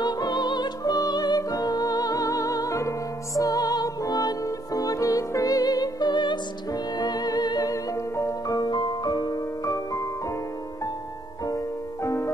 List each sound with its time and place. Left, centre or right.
0.0 s music: left
6.7 s music: left
8.5 s music: left
11.4 s music: left